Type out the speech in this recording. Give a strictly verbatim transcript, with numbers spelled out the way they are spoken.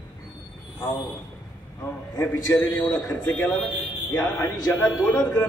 हो हो ह्या बिचारीने एवढा खर्च केला ना या. आणि जगात दोनच ग्रंथ.